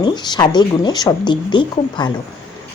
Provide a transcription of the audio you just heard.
স্বাদে গুণে সব দিক দিয়েই খুব ভালো।